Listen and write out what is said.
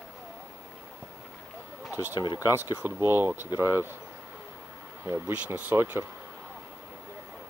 То есть американский футбол вот играют и обычный сокер.